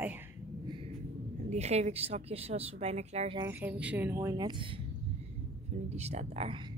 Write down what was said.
Die geef ik strakjes, als ze bijna klaar zijn, geef ik ze hun hooinet. Die staat daar.